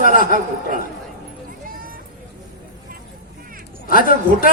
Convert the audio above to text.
सारा हा घोटाळा. हा जर घोटाळा.